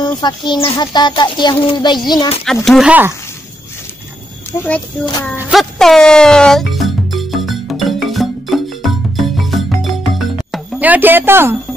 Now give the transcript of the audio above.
Munfakina hatta ta'tiyahumul bayyinah. Ad-duha. Wadduha. Betul. Yo dihitung.